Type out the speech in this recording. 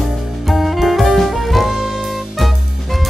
(no speech)